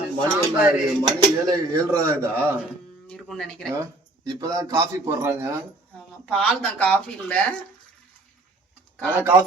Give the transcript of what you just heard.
மணி என்ன ஆகுது? மணி 7, 7:30 ஆகுதா? இருக்கும்னு நினைக்கிறேன். இப்பதான் காஃபி போடுறாங்க. ஆமா, பால் தான், காஃபி இல்ல. ஆனா காஃபி.